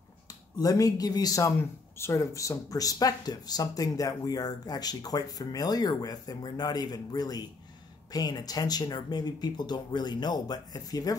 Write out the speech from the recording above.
Let me give you some sort of some perspective, something that we are actually quite familiar with and we're not even really paying attention, or maybe people don't really know. But if you've ever